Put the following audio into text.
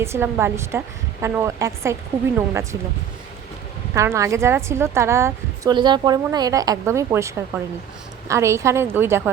দিয়েছিলাম বালিশটা, কারণ ও এক সাইড খুবই নোংরা ছিল। কারণ আগে যারা ছিল তারা চলে যাওয়ার পরে মনে হয় এরা একদমই পরিষ্কার করেনি। আর এইখানে ওই দেখো।